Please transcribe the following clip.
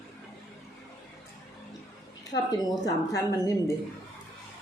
ชอบกินหมูสามชั้นมันนิ่มดิ